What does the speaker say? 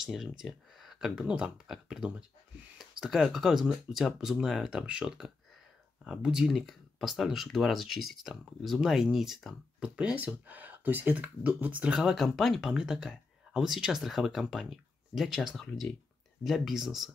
Снижим тебе. Как бы, ну там, как придумать. Такая, какая у тебя зубная там щетка? Будильник поставлен, чтобы два раза чистить, там, зубная нить, там. Вот понимаете, вот, то есть это вот страховая компания по мне такая. А вот сейчас страховые компании для частных людей, для бизнеса.